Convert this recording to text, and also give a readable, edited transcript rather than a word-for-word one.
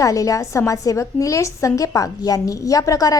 आलेल्या समाजसेवक निलेश संगेपाग यांनी या प्रकाराला.